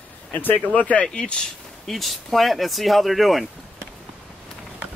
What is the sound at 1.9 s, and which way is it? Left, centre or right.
Speech, centre.